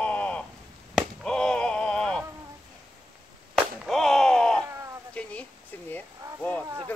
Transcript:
Тяни сильнее. Вот.